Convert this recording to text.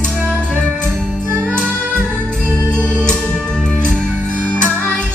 Brother Bunny. I